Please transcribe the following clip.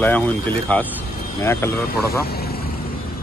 लाया हूँ इनके लिए खास नया कलर है थोड़ा सा।